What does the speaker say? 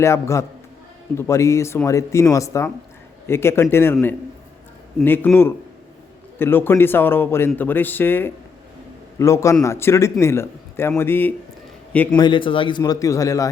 अपघात दुपारी सुमारे 3 वाजता एका कंटेनरने नेकनूर ते लोखंडी सावरापर्यंत बरेचसे लोकांना चिरडीत नेलं. त्यामध्ये एक महिलेचा जागीच मृत्यू झालेला आहे.